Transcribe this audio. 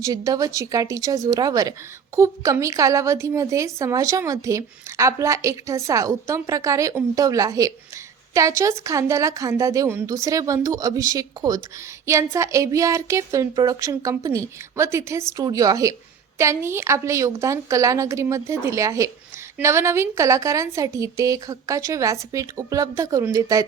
जिद्द व चिकाटीच्या जोरावर खूप कमी कालावधीमध्ये समाजामध्ये आपला एक ठसा उत्तम प्रकारे उमटवला आहे. त्याच्याच खांद्याला खांदा देऊन दुसरे बंधू अभिषेक खोत यांचा ABRK film production company व तिथे स्टुडिओ आहे. त्यांनीही आपले योगदान कलानगरीमध्ये दिले आहे. नवनवीन कलाकारांसाठी ते एक हक्काचे व्यासपीठ उपलब्ध करून देत आहेत.